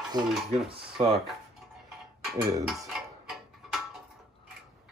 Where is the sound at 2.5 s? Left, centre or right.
Centre.